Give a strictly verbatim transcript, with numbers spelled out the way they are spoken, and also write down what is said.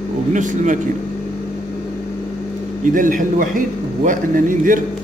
وبنفس الماكينة. إذا الحل الوحيد هو انني ندير.